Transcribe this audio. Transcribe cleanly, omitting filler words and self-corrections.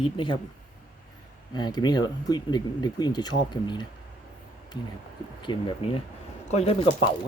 นะครับ เกมนี้ครับเด็กผู้หญิงจะชอบเกมนี้นะ นี่นะครับเกมแบบนี้นะก็จะได้เป็นกระเป๋า